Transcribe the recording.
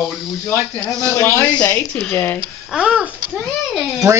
Would you like to have that What do you say, TJ? Oh, thanks.